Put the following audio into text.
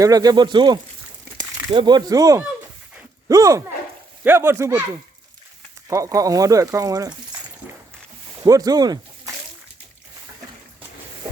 ก็บแล้วเก็บบทสูง เก็บบทสูง สูง เก็บบทสูงบทสูง เคาะหัวด้วยเคาะหัวด้วย บทสูงนี่